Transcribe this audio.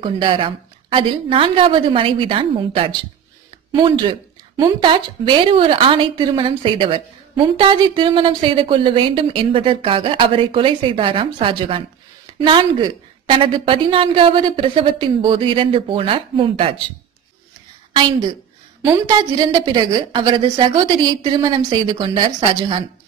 கொண்டாராம். அதில் நான்காவது மனைவிதான் மும்தாஜ். 3. மும்தாஜ் வேறு ஒரு ஆணை திருமணம் செய்தவர். மும்தாஜை திருமணம் செய்து கொள்ள வேண்டும் என்பதற்காக அவரை கொலை செய்தாராம் ஷாஜகான். 4. தனது 14வது பிரசவத்தின் போது இறந்து போனார் மும்தாஜ். 5. மும்தாஜ் இறந்த பிறகு அவரது சகோதரியை திருமணம் செய்து கொண்டார் ஷாஜகான்.